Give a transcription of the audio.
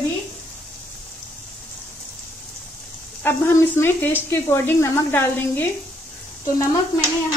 अब हम इसमें टेस्ट के अकॉर्डिंग नमक डाल देंगे। तो नमक मैंने यहाँ